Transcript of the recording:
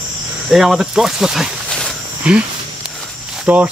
এই আমাদের টর্চ কোথায়? টর্চ।